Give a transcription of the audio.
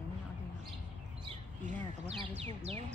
เนาะพี่น้อง ปีหน้าก็บ่ทันได้ปลูกเลย